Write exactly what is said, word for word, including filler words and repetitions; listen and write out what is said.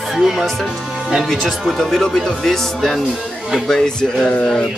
Few mustard, and we just put a little bit of this, then the base uh,